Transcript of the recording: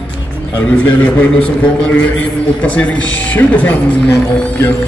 Här har vi fler löpare nu som kommer in mot placering 25 och en